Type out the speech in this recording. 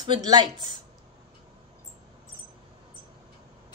With lights.